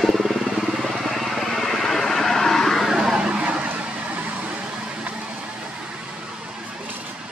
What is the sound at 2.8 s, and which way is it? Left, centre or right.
Vehicle, centre.